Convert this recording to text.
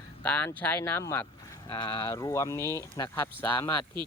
การใช้น้ำหมัก รวมนี้นะครับ สามารถที่